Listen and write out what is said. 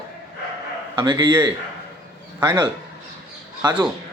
અમે કહીએ ફાઇનલ. સાચું.